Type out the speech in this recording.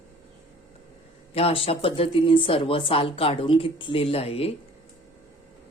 या अशा पद्धतीने सर्व साल काढून घेतलेलं आहे.